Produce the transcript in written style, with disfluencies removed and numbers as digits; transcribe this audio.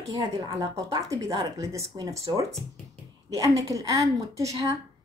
هذه العلاقة وتعطي بظهرك ل this Queen of Swords، لأنك الآن متجهة.